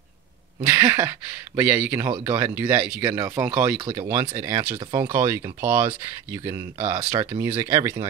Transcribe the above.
But yeah, you can go ahead and do that. If you get into a phone call, you click it once, it answers the phone call. You can pause, you can start the music, everything like